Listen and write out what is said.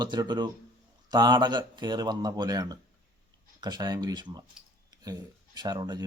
ത്തിലോട്ടൊരു താടക കയറി വന്ന പോലെയാണ് കഷായം ഗ്രീഷ്മ ഷാരോണിന്റെ.